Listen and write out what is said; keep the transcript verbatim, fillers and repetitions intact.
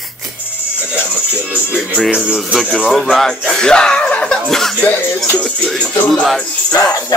I got my killers with me. Friends was looking all right. Yeah. Dance to the lights.